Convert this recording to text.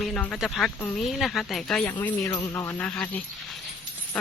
นี่น้องก็จะพักตรงนี้นะคะ แต่ก็ยังไม่มีโรงนอนนะคะนี่